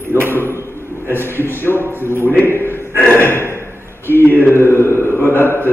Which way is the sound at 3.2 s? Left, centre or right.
Left.